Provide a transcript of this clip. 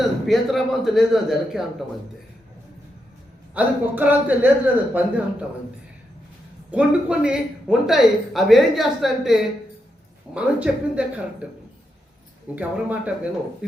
అది పీతరాబంత లేదు, అది ఎలకే అంటాం అంతే. అది కుక్కరంతే లేదు, లేదు అది పంది అంటాం అంతే. కొన్ని కొన్ని ఉంటాయి, అవి ఏం చేస్తాయంటే మనం చెప్పిందే కరెక్ట్, ఇంకెవరి మాట వినం.